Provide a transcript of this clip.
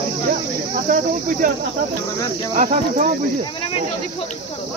اَتھ ہا تھاوان بٕتھِ۔